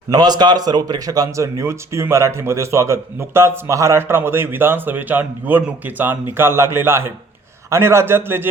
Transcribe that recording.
नमस्कार, सर्व प्रेक्षकांचं news TV मराठीमध्ये स्वागत. नुकताच महाराष्ट्रामध्ये विधानसभेच्या निवडणुकीचा निकाल लागलेला आहे आणि राज्यातले जे